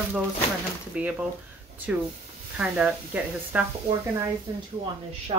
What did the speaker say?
Of those for him to be able to kind of get his stuff organized into on this shelf.